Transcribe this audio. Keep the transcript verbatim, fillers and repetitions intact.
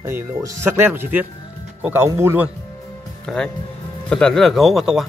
Đây, độ sắc nét và chi tiết, có cả ông bun luôn. Đấy, phần tần rất là gấu và to.